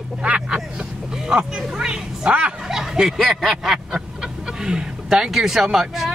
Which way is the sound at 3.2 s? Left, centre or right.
Centre.